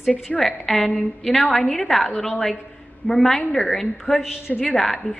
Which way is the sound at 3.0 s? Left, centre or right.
Left.